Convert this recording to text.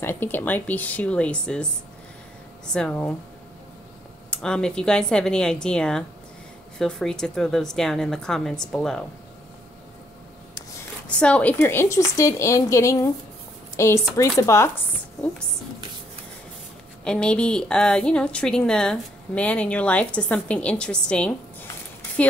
I think it might be shoelaces. So if you guys have any idea, feel free to throw those down in the comments below. So if you're interested in getting a Sbrizza box, oops, and maybe, you know, treating the man in your life to something interesting, feel